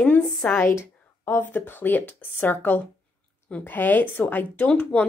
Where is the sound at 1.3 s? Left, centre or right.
Left.